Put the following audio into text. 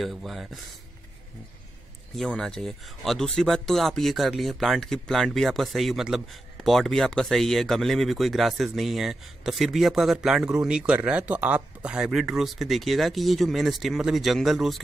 हुआ है, ये होना चाहिए। और दूसरी बात तो आप ये कर लिए प्लांट की, प्लांट भी आपका सही, मतलब पॉट भी आपका सही है, गमले में भी कोई ग्रासेस नहीं है, तो फिर भी आपका अगर प्लांट ग्रो नहीं कर रहा है तो आप हाइब्रिड रोज़ पे देखिएगा कि ये जो मेन स्टेम, मतलब ये जंगल रोज़ के।